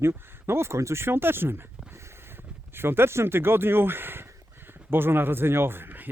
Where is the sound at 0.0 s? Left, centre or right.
Right.